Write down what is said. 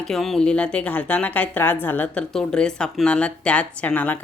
किंवा मुलीला ते घालताना काय त्रास झाला तर तो ड्रेस आपणाला त्याच क्षणाला.